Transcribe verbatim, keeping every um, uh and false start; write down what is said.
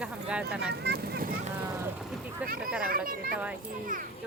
घाम गाळताना की अं, किती कष्ट करावं लागते तेव्हा ही.